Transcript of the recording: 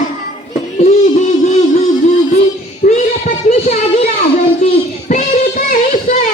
जी जी जी जी जी वीरपत्नी शहाजी राजांची प्रेरिका ही.